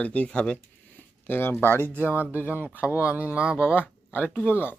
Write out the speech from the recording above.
বাড়িতেই খাবে। তো এবার বাড়ির যে আমার দুজন খাবো, আমি, মা, বাবা। আরেকটু জল দাও।